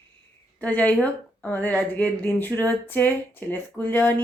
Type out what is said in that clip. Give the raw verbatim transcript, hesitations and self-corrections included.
তো যাই হোক, আমাদের আজকের দিন শুরু হচ্ছে ছেলে স্কুল যাওয়া নিয়ে।